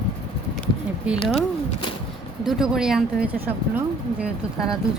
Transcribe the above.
Pillow দুটো করে আনতে হয়েছে সবগুলো, যেহেতু তারা।